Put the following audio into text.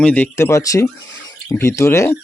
আমি দেখতে পাচ্ছি ভিতরে।